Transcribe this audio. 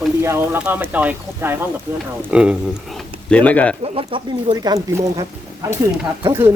คนเดียวแล้วก็มาจอยคบจอยห้องกับเพื่อนเอา อืม หรือไม่ก็ รถกอล์ฟนี่มีบริการกี่โมงครับ ทั้งคืนครับ ทั้งคืน